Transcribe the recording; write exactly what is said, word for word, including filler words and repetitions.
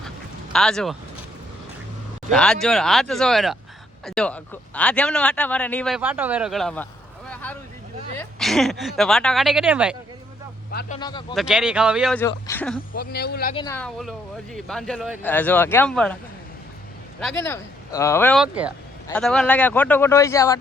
આ જો, હાથ જો, હાથ જો એનો, જો હાથ એમનો વાટા મારે નહીં ભાઈ, પાટો વેરો ગળામાં. હવે સારું થઈ ગયું છે. તો પાટો કાઢી કાઢી ભાઈ. પાટો ના. તો કેરી ખાવા આવી આવજો. કોકને એવું લાગે ને આ ઓલો હજી બાંધેલો હોય એટલે. આ જો કેમ પણ. લાગે ને હવે. હવે ઓકે. આ તો મને લાગે ખોટો ખોટો હોય છે આ.